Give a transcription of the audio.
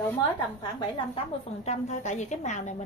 Độ mới tầm khoảng 75-80% thôi, tại vì cái màu này mình.